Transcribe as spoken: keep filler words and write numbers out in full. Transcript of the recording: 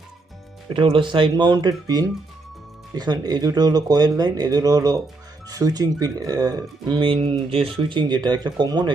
এটা হলো side mounted pin. এখান এই দুটো হলো কয়েল লাইন, এই দুটো হলো switching pin, main যে সুইচিং যেটা একটা কমন।